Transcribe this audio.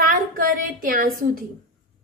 કરે ત્યાં સુધી.